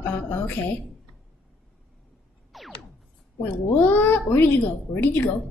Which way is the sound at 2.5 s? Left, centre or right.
Centre.